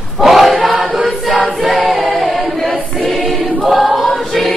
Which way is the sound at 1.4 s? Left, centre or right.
Centre.